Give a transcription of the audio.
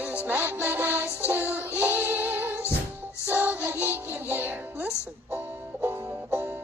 Batman has two ears so that he can hear. Listen.